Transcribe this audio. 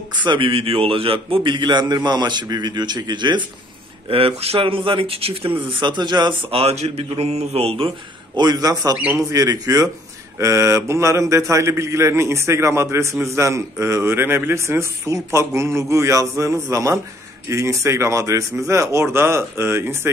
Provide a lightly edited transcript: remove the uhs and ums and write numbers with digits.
Kısa bir video olacak bu. Bilgilendirme amaçlı bir video çekeceğiz. Kuşlarımızdan iki çiftimizi satacağız. Acil bir durumumuz oldu. O yüzden satmamız gerekiyor. Bunların detaylı bilgilerini Instagram adresimizden öğrenebilirsiniz. Sulpa Gunlugu yazdığınız zaman Instagram adresimize orada Instagram